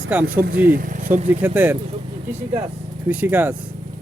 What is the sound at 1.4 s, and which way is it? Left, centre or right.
Speech, centre.